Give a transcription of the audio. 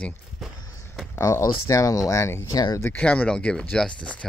I'll stand on the landing. You can't, the camera don't give it justice to.